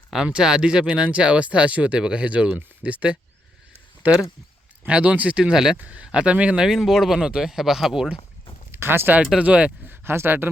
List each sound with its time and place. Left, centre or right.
0.3 s speech: centre
5.7 s speech: right
6.7 s speech: centre
8.7 s speech: right
9.4 s speech: right
9.9 s speech: right